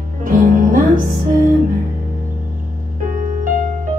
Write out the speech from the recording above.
빛났음을.